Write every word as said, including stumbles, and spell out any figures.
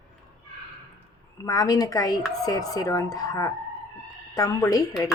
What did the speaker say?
ಮಾವಿನಕಾಯಿ ಸೇರಿಸಿರುವಂತಹ ತಂಬುಳಿ ರೆಡಿ.